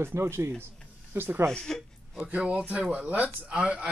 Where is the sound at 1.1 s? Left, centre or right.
Right.